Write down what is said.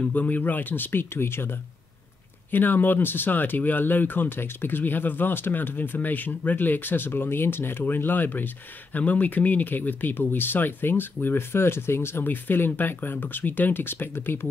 When we write and speak to each other. In our modern society, we are low context because we have a vast amount of information readily accessible on the internet or in libraries, and when we communicate with people, we cite things, we refer to things, and we fill in background because we don't expect the people